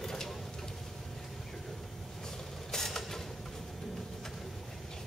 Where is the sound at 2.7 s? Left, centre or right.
Centre.